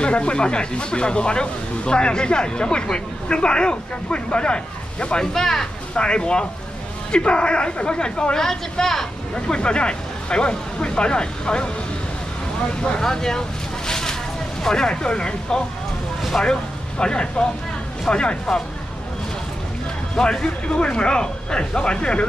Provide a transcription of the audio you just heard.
800啥？800 500了，三样起啥？上买一杯200了，上一杯200啥？200。三个无啊？100来啦，100块钱1包了。 100。来买100啥？哎喂，买100啥？100了。好钱。100啥？做两包，100了，100啥？一包，100啥？100。来，你个问问哦，哎，老板这个。